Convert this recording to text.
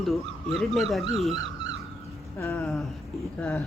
ಒಂದು ಎರಡನೇದಾಗಿ ಈಗ.